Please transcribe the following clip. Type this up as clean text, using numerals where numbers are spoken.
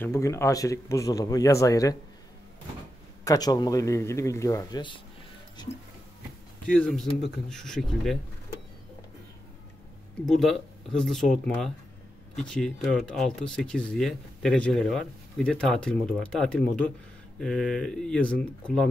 Bugün Arçelik buzdolabı yaz ayarı kaç olmalı ile ilgili bilgi vereceğiz. Şimdi cihazımızın bakın şu şekilde burada hızlı soğutma 2, 4, 6, 8 diye dereceleri var. Bir de tatil modu var. Tatil modu yazın kullan.